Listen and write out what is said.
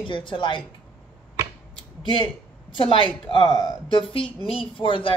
To like get to like defeat me for